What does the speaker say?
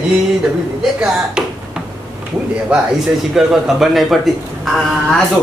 ડબી લે કા હું લેવા આવી છે શિખર, કોઈ ખબર નહીં પડતી. આ જો.